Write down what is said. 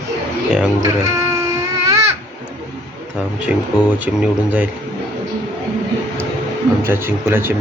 हे अंगूर आहे. थांब चिंकू, चिमणी उडून जाईल. आमच्या चिंकूला चिमणी.